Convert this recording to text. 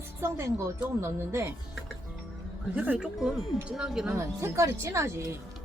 숙성된 거 조금 넣었는데 그 색깔이 조금 진하긴 하네. 색깔이 진하지.